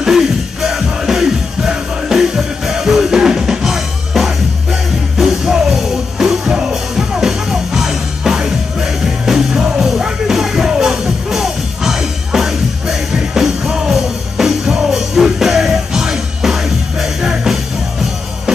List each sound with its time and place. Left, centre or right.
0.0 s music: centre